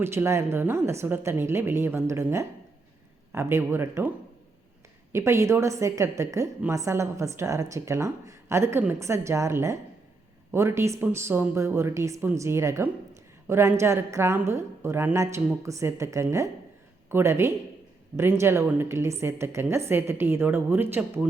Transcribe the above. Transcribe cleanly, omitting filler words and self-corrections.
பூச்சிலாம் இருந்ததுன்னா அந்த சுட தண்ணியில் வெளியே வந்துடுங்க. அப்படியே ஊறட்டும். இப்போ இதோடு சேர்க்கறதுக்கு மசாலாவை ஃபஸ்ட்டு அரைச்சிக்கலாம். அதுக்கு மிக்சர் ஜாரில் 1 டீஸ்பூன் சோம்பு, 1 டீஸ்பூன் ஜீரகம், ஒரு 5-6 கிராம்பு, ஒரு அன்னாச்சி மூக்கு சேர்த்துக்கங்க. கூடவே பிரிஞ்சலை ஒன்று கிள்ளி சேர்த்துக்கங்க. சேர்த்துட்டு இதோட உரிச்ச பூண்டு.